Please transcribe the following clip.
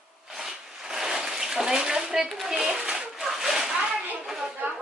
Kolejne frytki.